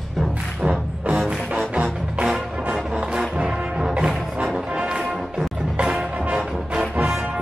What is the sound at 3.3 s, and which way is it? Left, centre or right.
Music, centre.